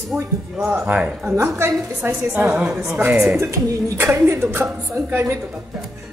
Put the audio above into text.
すごい時は、何回目って再生されるじゃないですか。その時に2回目とか3回目とかって。